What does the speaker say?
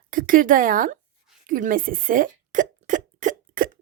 Kıkırdayan gülme sesi k k k k.